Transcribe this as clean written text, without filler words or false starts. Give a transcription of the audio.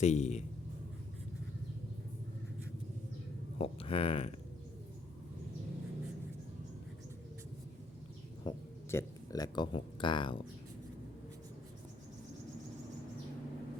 4 65 67 และก็ 69